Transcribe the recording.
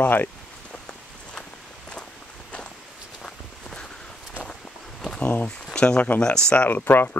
Right. Sounds like on that side of the property.